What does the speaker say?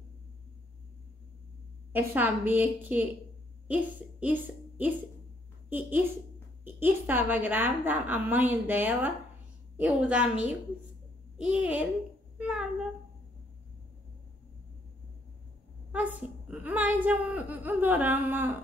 É saber que estava grávida, a mãe dela e os amigos, e ele nada. Assim, mas é um dorama.